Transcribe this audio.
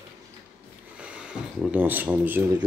Buradan sanuzeli.